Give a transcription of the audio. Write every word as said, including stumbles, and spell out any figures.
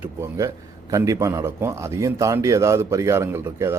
போங்க, கண்டிப்பாக நடக்கும். அதையும் தாண்டி ஏதாவது பரிகாரங்கள் இருக்குது, ஏதாவது.